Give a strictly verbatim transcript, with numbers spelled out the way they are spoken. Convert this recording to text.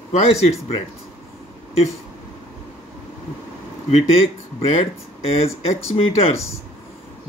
Twice its breadth. If we take breadth as x meters,